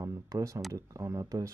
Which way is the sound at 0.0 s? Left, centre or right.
Right.